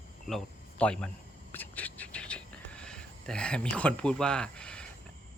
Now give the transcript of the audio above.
เราต่อยมัน แต่มีคนพูดว่า